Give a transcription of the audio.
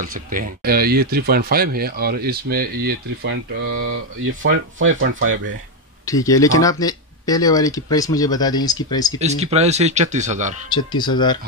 सकते हैं। ये 3.5 है और इसमें ये 3. ये 5.5 है। ठीक है, लेकिन आपने पहले वाले की प्राइस मुझे बता दें, इसकी प्राइस कितनी? इसकी प्राइस है 36,000। 36,000।